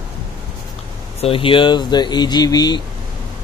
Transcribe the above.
So here's the AGV.